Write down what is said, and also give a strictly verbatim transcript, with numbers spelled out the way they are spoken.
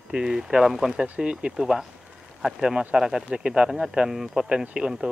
Di dalam konsesi itu, Pak, ada masyarakat di sekitarnya dan potensi untuk.